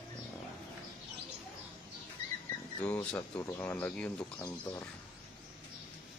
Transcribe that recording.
Itu satu ruangan lagi untuk kantor.